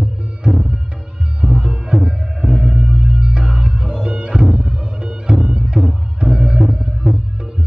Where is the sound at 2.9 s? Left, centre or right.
Right.